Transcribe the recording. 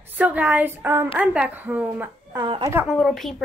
So guys, I'm back home. I got my little peep.